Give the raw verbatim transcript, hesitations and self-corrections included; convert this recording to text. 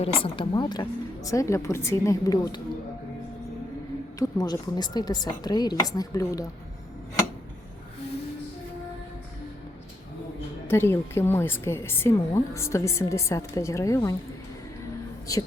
Сантиметри. Це для порційних блюд. Тут може поміститися три різних блюда. Тарілки, миски Сімон сто вісімдесят п'ять гривень.